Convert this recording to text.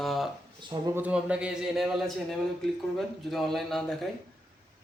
সর্বপ্রথম আপনাকে এই যে এনেবল আছে, এনেবলে ক্লিক করবেন যদি অনলাইন না দেখায়।